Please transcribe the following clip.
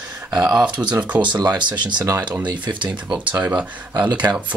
Afterwards, and of course the live session tonight on the 15th of October. Look out for